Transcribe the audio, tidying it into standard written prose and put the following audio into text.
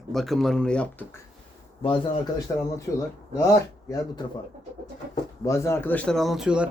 Bakımlarını yaptık. Bazen arkadaşlar anlatıyorlar. Dar gel bu tarafa. Bazen arkadaşlar anlatıyorlar.